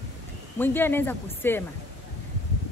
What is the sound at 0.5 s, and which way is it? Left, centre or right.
Speech, centre.